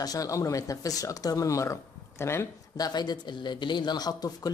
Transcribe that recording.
عشان الأمر ما يتنفذش أكتر من مرة. تمام، ده فايده ال delay اللي أنا حاطه في كل.